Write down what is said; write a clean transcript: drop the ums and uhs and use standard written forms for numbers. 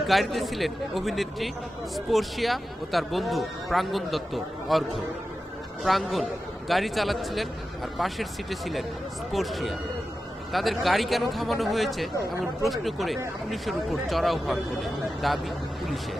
গাড়িতে ছিলেন অভিনেত্রী স্পর্শিয়া ও তার বন্ধু প্রাঙ্গণ দত্ত অর্ঘ্য। প্রাঙ্গণ গাড়ি চালাচ্ছিলেন আর পাশের সিটে ছিলেন স্পর্শিয়া। তাদের গাড়ি কেন থামানো হয়েছে এমন প্রশ্ন করে পুলিশের উপর চড়াও হন বলে দাবি পুলিশের।